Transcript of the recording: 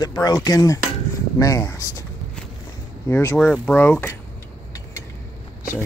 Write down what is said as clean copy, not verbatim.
The broken mast. Here's where it broke. So